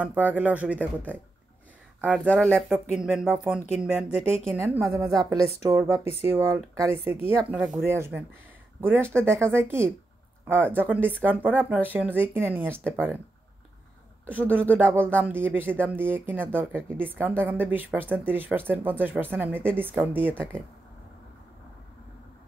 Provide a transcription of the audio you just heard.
পাওয়া গেলে অসুবিধা কোথায়? আর যারা ল্যাপটপ কিনবেন বা ফোন কিনবেন, যেটাই কিনেন, মাঝে মাঝে আপেল স্টোর বা পিসি ওয়ার্ল্ড কারিসে গিয়ে আপনারা ঘুরে আসবেন। ঘুরে আসলে দেখা যায় কি, যখন ডিসকাউন্ট পড়ে আপনারা সে অনুযায়ী কিনে নিয়ে আসতে পারেন। তো শুধু শুধু ডাবল দাম দিয়ে, বেশি দাম দিয়ে কেনার দরকার কি? ডিসকাউন্ট এখন তো 20%, 30%, 50% এমনিতেই ডিসকাউন্ট দিয়ে থাকে।